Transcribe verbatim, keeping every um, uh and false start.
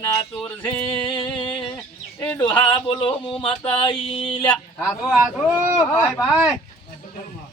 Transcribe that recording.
ના ચોર છે એ ડોહા બોલો મુ માતા ઈ લ્યા. આસો આસો ભાઈ ભાઈ.